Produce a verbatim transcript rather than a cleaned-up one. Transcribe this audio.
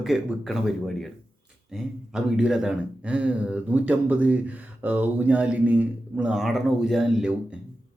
ഒക്കെ വിൽക്കണ പരിപാടിയാണ്. ഏ ആ വീഡിയോയിൽ അതാണ്. നൂറ്റമ്പത് ഊഞ്ഞാലിന് നമ്മൾ ആടണ ഊഞ്ഞാലില്ലേ.